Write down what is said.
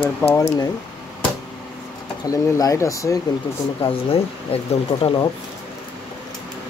পাওয়ারই নাই, খালি এমনি লাইট আছে কিন্তু কোনো কাজ নাই, একদম টোটাল অফ।